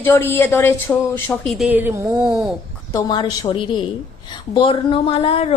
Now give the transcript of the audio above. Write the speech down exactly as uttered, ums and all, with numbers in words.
জড়িয়ে ধরেছ শহীদের মুখ। তোমার শরীরে বর্ণমালার।